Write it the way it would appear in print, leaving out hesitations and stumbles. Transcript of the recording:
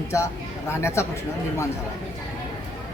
त्यांचा राहण्याचा प्रश्न निर्माण झाला.